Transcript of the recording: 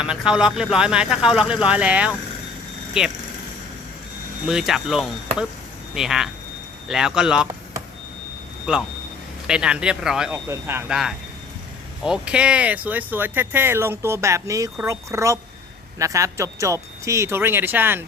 มันเข้าล็อกเรียบร้อยไหมถ้าเข้าล็อกเรียบร้อยแล้ว เก็บ มือจับลงปุ๊บนี่ฮะ แล้วก็ล็อก กล่องเป็นอันเรียบร้อยออกเดินทางได้ โอเค สวย ๆ เท่ ๆ ลงตัวแบบนี้ครบ ๆ นะครับ จบ ๆ ที่ Touring Edition.